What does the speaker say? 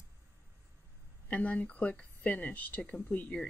And then click Finish to complete your